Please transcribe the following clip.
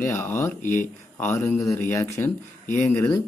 R A, ஆருங்கிறது reaction, ஏங்கிறது.